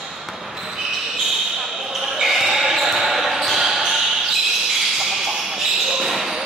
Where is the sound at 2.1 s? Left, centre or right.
Centre.